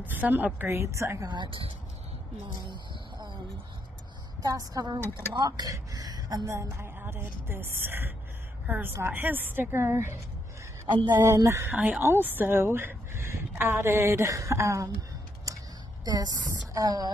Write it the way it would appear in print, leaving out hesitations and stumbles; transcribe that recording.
Some upgrades. I got my gas cover with the lock, and then I added this hers not his sticker, and then I also added this.